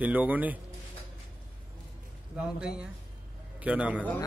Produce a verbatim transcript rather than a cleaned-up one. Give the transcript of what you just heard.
इन लोगों ने गाँव के ही हैं। क्या नाम है?